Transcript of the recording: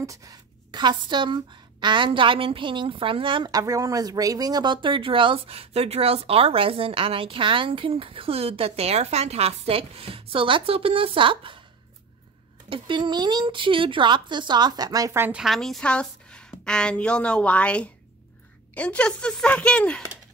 Custom and diamond painting from them. Everyone was raving about their drills. Their drills are resin, and I can conclude that they are fantastic. So let's open this up. I've been meaning to drop this off at my friend Tammy's house, and you'll know why in just a second.